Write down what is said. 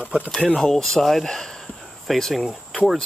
Put the pinhole side facing towards